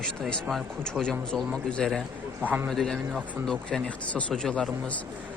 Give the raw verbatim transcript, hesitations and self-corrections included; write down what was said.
Başta İsmail Koç hocamız olmak üzere Muhammedül Emin Vakfı'nda okuyan ihtisas hocalarımız.